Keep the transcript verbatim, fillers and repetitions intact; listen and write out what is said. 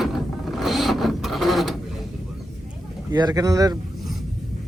Air ক্যানেলের।